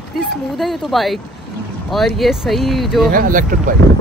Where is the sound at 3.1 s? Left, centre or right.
Right.